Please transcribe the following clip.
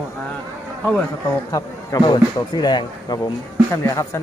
Power Stroke ครับ ครับผม Power Stroke สีแดง ครับผม แค่นี้ครับ